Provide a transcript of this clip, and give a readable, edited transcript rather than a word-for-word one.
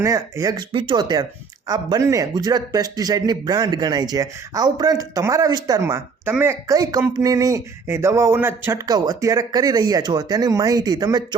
અને હેગ્સ 75, આ બંને ગુજરાત પેસ્ટિસાઇડની બ્રાન્ડ ગણાય છે. આ ઉપરાંત તમારા વિસ્તારમાં તમે કઈ કંપનીની દવાઓના છંટકાવ અત્યારે કરી રહ્યા છો તેની માહિતી તમે.